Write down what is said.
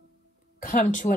come to an